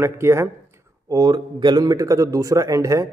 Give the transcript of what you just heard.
connect किया है और गैल्वेनोमीटर का जो दूसरा एंड है